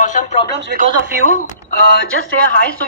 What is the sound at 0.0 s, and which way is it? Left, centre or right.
Radio, left.